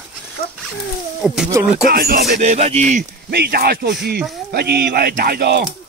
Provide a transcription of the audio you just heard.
Oh putain, le con. T'as raison, bébé, vas-y. Mais il s'arrache toi aussi. Vas-y, ouais, t'as raison.